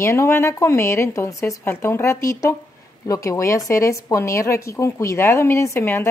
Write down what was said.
No van a comer, entonces falta un ratito. Lo que voy a hacer es poner aquí con cuidado. Miren, se me anda.